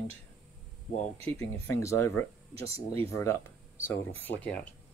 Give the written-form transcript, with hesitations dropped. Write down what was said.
While keeping your fingers over it, just lever it up so it'll flick out.